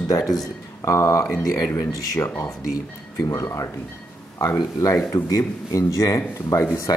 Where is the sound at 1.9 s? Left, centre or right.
Left.